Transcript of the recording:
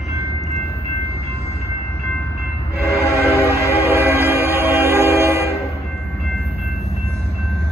(no speech)